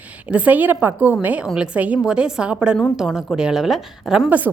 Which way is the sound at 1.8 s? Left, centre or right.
Centre.